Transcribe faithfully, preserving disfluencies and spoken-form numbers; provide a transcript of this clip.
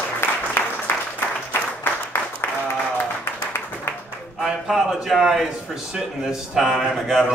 Uh, I apologize for sitting this time. I got an